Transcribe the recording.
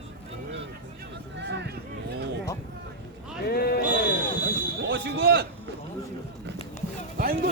오, 신군!